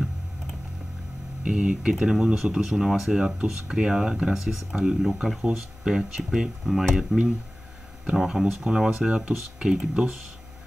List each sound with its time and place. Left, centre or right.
1.5 s speech: centre
8.2 s speech: centre